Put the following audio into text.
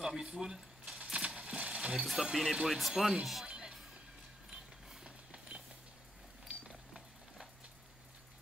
Stop eat food. I need to stop being a bullet sponge.